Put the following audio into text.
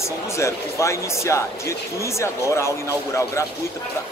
Do Zero, que vai iniciar dia 15 agora, a aula inaugural gratuita.